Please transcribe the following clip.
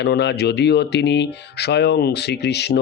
কেননা যদিও তিনি স্বয়ং শ্রীকৃষ্ণ।